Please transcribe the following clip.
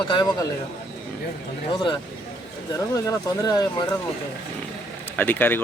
ಕಾಯ್ಬೇಕಲ್ಲ ಈಗ. ಹೌದ್ರ, ಜನಗಳಿಗೆಲ್ಲ ತೊಂದರೆ ಮಾಡಿರೋದು ಮತ್ತೆ. ಅಧಿಕಾರಿಗಳು.